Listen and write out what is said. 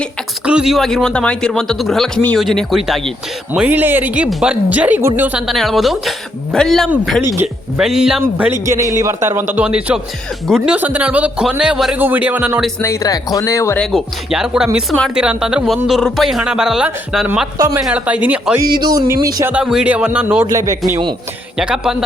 Exclusive ಆಗಿರುವಂಥ ಮಾಹಿತಿ ಇರುವಂಥದ್ದು ಗೃಹಲಕ್ಷ್ಮಿ ಯೋಜನೆ ಕುರಿತಾಗಿ. ಮಹಿಳೆಯರಿಗೆ ಭರ್ಜರಿ ಗುಡ್ ನ್ಯೂಸ್ ಅಂತಾನೆ ಹೇಳ್ಬೋದು. ಬೆಳ್ಳಂ ಬೆಳಿಗ್ಗೆನೆ ಇಲ್ಲಿ ಬರ್ತಾ ಇರುವಂಥದ್ದು ಒಂದಿಷ್ಟು ಗುಡ್ ನ್ಯೂಸ್ ಅಂತಾನೆ ಹೇಳ್ಬೋದು. ಕೊನೆವರೆಗೂ ವಿಡಿಯೋವನ್ನು ನೋಡಿ ಸ್ನೇಹಿತರೆ, ಕೊನೆವರೆಗೂ. ಯಾರು ಕೂಡ ಮಿಸ್ ಮಾಡ್ತೀರಾ ಅಂತಂದ್ರೆ ₹1 ಹಣ ಬರಲ್ಲ. ನಾನು ಮತ್ತೊಮ್ಮೆ ಹೇಳ್ತಾ ಇದ್ದೀನಿ, 5 ನಿಮಿಷದ ವಿಡಿಯೋವನ್ನು ನೋಡಲೇಬೇಕು ನೀವು. ಯಾಕಪ್ಪ ಅಂತ.